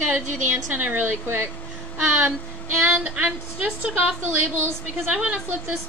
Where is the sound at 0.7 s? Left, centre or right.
Right.